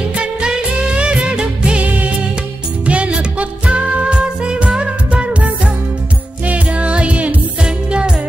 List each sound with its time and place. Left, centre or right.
0.1 s music: right
1.9 s music: right
2.9 s music: right